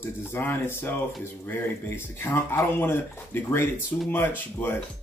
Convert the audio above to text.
The design itself is very basic. I don't want to degrade it too much, but